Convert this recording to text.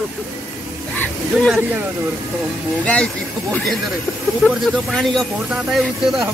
जो माथि जानु गाइस, ये तो बहुत डेंजर है। ऊपर से जो पानी का फोर्स आता है उससे तो।